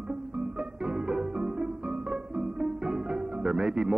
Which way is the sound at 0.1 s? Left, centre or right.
Right.